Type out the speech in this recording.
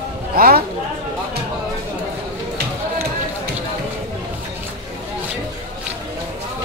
হ্যাঁ।